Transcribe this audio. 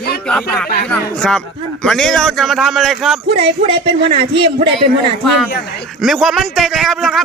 ครับ วันนี้เราจะมาทำอะไรครับ ผู้ใดเป็นหัวหน้าทีม ผู้ใดเป็นหัวหน้าทีม มีความมั่นใจเลยครับพี่น้องครับ